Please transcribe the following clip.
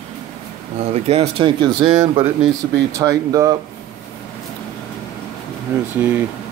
The gas tank is in, but it needs to be tightened up. Here's the